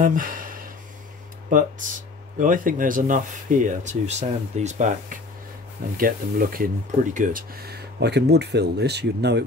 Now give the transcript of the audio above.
But I think there's enough here to sand these back and get them looking pretty good. I can wood fill this, you'd know it